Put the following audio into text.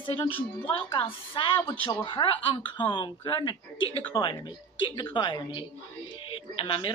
Say, don't you walk outside with your hair uncombed. Girl, now get in the car to me. Get in the car to me. And my middle